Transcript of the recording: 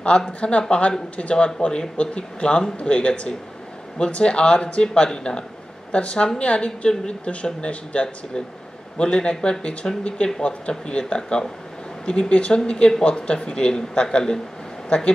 আধখানা পাহাড় উঠে যাওয়ার পরে পথিক ক্লান্ত হয়ে গেছে, বলছে আর যে পারি না। তার সামনে আরেকজন বৃদ্ধ সন্ন্যাসী যাচ্ছিলেন, বললেন একবার পেছন দিকের পথটা ফিরে তাকাও। তিনি পেছন দিকের পথটা ফিরে তাকালেন, তাকে।